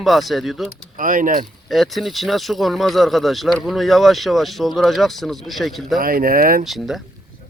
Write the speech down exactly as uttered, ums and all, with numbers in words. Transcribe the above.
Bahsediyordu. Aynen. Etin içine su konmaz arkadaşlar. Bunu yavaş yavaş solduracaksınız bu şekilde. Aynen. İçinde.